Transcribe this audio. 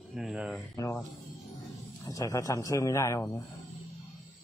เลยไม่รู้ครับ แต่เขาจำชื่อไม่ได้แล้วผมเนี่ย